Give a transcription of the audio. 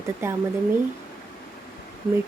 तर त्यामध्ये मी मीठ.